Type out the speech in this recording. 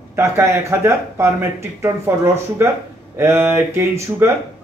টাকা 1000 per metric ton for raw sugar, cane sugar.